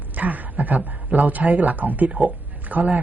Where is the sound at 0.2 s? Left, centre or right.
Right.